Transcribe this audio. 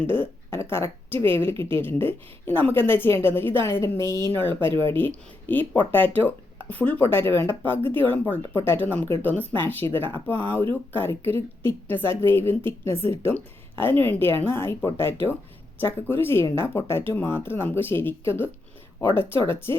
നല്ല കറക്റ്റ് വേവിൽ കിട്ടിയിട്ടുണ്ട്. ഇനി നമുക്കെന്താ ചെയ്യേണ്ടതെന്ന് വെച്ചാൽ ഇതാണ് ഇതിന്റെ മെയിനുള്ള പരിപാടി. ഈ potato, full potato വേണ്ട, പകുതിയോളം പൊട്ടാറ്റോ നമുക്കെടുത്തൊന്ന് സ്മാഷ് ചെയ്തിടാം. അപ്പോൾ ആ ഒരു കറിക്കൊരു തിക്നെസ്, ആ ഗ്രേവിയും തിക്നെസ് കിട്ടും. അതിന് വേണ്ടിയാണ് ഈ പൊട്ടാറ്റോ. ചക്കക്കുരു ചെയ്യേണ്ട, പൊട്ടാറ്റോ മാത്രം നമുക്ക് ശരിക്കൊന്ന് ഉടച്ചുടച്ച്.